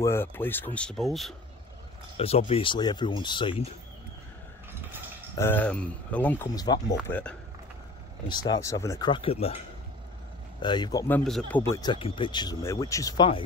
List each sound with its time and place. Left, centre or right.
0.0 s speech: centre
2.1 s speech: left
5.4 s speech: centre
8.5 s speech: centre
10.6 s speech: centre